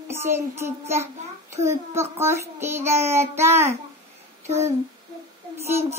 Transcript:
Sen turpa qoch deydi. Sen.